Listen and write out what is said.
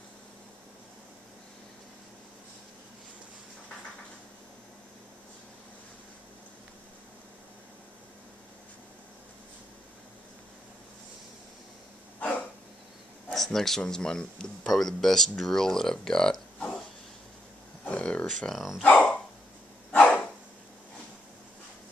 This next one's probably the best drill that I've got, I've ever found.